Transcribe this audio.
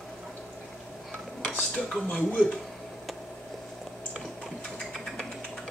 Stuck on my whip.